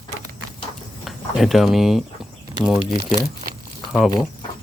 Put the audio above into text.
এটা আমি মুরগিকে খাওয়াবো।